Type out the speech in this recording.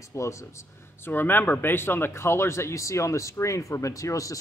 Explosives. So remember, based on the colors that you see on the screen for materials.